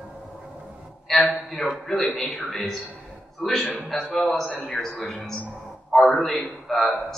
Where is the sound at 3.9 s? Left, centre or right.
Centre.